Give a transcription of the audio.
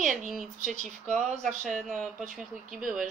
Mieli nic przeciwko, zawsze no, podśmiechujki były,